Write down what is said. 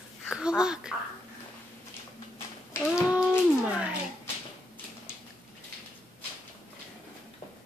Go look. Oh my.